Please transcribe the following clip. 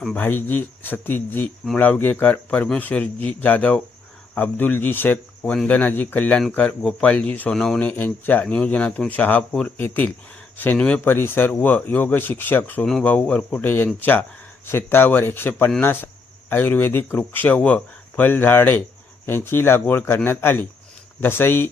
भाईजी सतीशजी मुळावगेकर, परमेश्वरजी जाधव, अब्दुलजी शेख, वंदनाजी कल्याणकर, गोपालजी सोनवणे यांच्या नियोजनातून शहापूर येथील शेनवे परिसर व योग शिक्षक सोनूभाऊ वरकुटे यांच्या शेतावर 150 आयुर्वेदिक वृक्ष व फळझाडे यांची लागवड करण्यात आली. धसई.